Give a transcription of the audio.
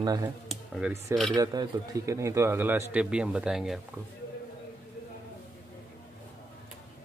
है। अगर इससे हट जाता है तो ठीक है, नहीं तो अगला स्टेप भी हम बताएंगे आपको।